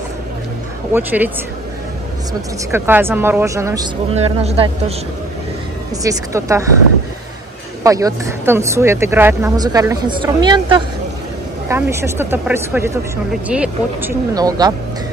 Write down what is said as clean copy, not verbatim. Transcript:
Очередь. Смотрите, какая замороженная. Сейчас будем, наверное, ждать тоже. Здесь кто-то поет, танцует, играет на музыкальных инструментах. Там еще что-то происходит. В общем, людей очень много.